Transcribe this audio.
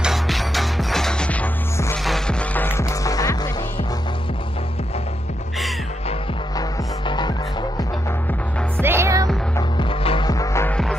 What's happening? Sam?